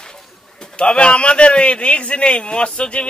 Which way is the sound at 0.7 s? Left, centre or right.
Left.